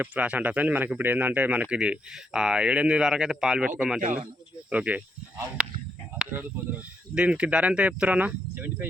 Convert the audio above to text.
Cross అంట friends. మనకి ఇప్పుడు ఏంటంటే మనకి ఇది 7-8 వరకు అయితే పాలు పెట్టుకోమంటుంది. ఓకే. దీనికి ధర ఎంత చెప్తున్నా? 75.